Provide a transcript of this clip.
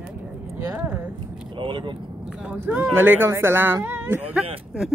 Yes. Alaikum. Malaikum salam.